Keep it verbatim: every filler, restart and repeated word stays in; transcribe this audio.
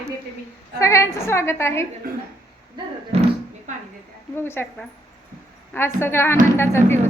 सगळ्यांचं स्वागत आहे. मी पाणी देते. बघू शकता, आज सगळा आनंदाचा दिवस.